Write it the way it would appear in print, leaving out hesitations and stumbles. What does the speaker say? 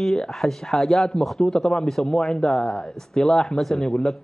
حاجات مخطوطة، طبعا بيسموها عندها اصطلاح، مثلا يقول لك.